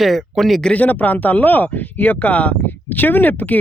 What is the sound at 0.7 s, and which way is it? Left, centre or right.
Speech, left.